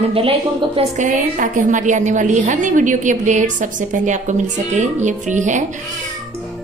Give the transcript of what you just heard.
Bell icon को press करें ताकि हमारी आने वाली हर नई वीडियो की अपडेट सबसे पहले आपको मिल सके। ये फ्री है।